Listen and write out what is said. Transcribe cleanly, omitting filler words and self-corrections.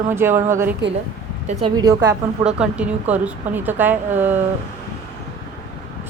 मग जेवण वगैरे केलं, त्याचा व्हिडिओ काय आपण पुढं कंटिन्यू करूच, पण इथं काय.